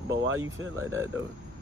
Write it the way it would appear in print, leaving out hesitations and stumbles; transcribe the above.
But why you feel like that though?